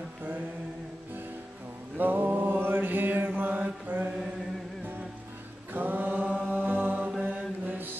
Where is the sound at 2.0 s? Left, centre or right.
Right.